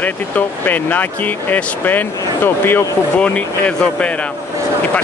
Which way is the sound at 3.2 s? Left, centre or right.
Centre.